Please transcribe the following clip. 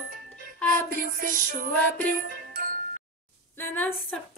Abriu, fechou, abriu. Na nossa.